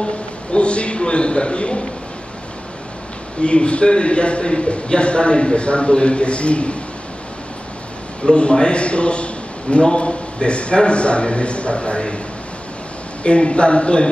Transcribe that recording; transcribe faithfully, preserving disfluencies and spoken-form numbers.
Un ciclo educativo y ustedes ya están, ya están empezando el que sigue. Los maestros no descansan en esta tarea. En tanto en